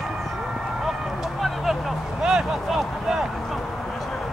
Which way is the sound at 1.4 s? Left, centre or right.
Centre.